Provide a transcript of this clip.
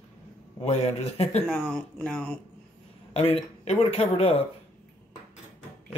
Way under there. No, no. I mean, it would have covered up.